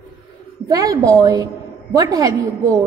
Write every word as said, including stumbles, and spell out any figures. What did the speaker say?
Well, boy, what have you got?